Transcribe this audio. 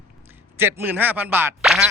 75,000 บาทนะฮะ